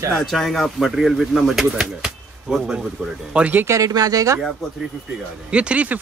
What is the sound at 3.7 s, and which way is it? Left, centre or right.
Speech, right.